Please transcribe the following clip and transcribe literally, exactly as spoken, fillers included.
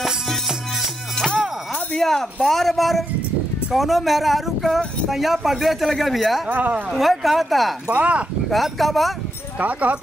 हाँ भैया, बार बार कौनो मेहरारू का सैया परदेश चल गया भैया, तुम्हें कहा था वाह कहत का बा? का कहत?